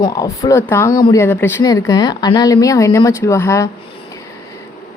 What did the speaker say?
அவ்வளோ தாங்க முடியாத பிரச்சனை இருக்கு. ஆனாலுமே அவன் என்னம்மா சொல்லுவாங்க?